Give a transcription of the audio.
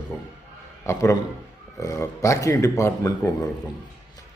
இருக்கும். அப்புறம் packing department ஒன்று இருக்கும்.